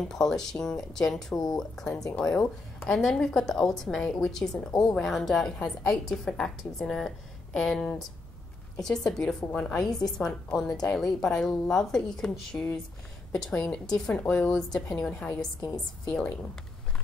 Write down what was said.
Polishing Gentle Cleansing Oil. And then we've got the Ultimate, which is an all-rounder. It has 8 different actives in it, and it's just a beautiful one. I use this one on the daily, but I love that you can choose between different oils depending on how your skin is feeling.